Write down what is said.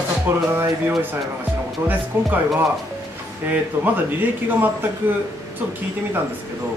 札幌占い美容師さん山梨の後藤です。今回は、まだ履歴が全くちょっと聞いてみたんですけど、